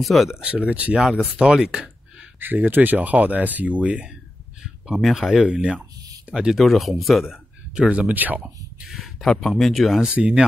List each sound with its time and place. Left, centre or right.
0.0 s speech: centre
0.3 s speech: centre
0.9 s speech: centre
2.4 s speech: right
5.0 s speech: centre
5.4 s speech: right
6.5 s speech: centre
7.2 s speech: centre; by 8.5 s right
9.2 s speech: centre
10.1 s speech: right